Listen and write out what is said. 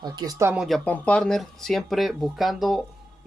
Aquí estamos, Japan Partner, siempre buscando.